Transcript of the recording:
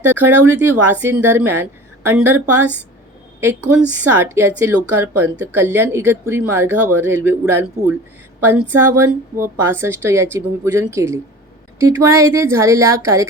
तर खडवली ते वासिंद दरम्यान अंडरपास 59 याचे लोकार्पण, तर कल्याण इगतपुरी मार्गावर रेल्वे उड्डाणपूल 55 व 65 याचे भूमिपूजन केले. टिटवाळा येथे झालेल्या कार्यक्रमात.